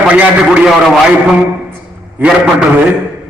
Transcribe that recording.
பணியாற்றக்கூடிய ஒரு வாய்ப்பும் ஏற்பட்டது.